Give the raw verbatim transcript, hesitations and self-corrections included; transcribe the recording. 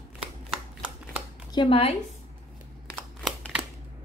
O que mais?